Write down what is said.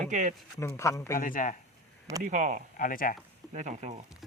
งเกต 1,000 ปี เอาเลยจ้ะ บัดดี้คอ เอาเลยจ้ะ ได้สองโซ่